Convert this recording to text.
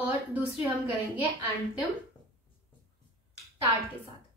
और दूसरी हम करेंगे एंटम टार्ट के साथ।